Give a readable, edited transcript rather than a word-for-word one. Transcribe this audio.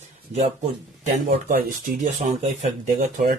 जो आपको 10 वॉट का स्टूडियो साउंड का इफेक्ट देगा, थोड़ा।